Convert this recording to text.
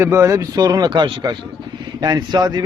Böyle bir sorunla karşı karşıyayız. Yani sadece.